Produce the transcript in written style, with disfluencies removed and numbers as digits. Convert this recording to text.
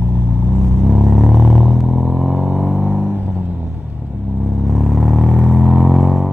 (no speech)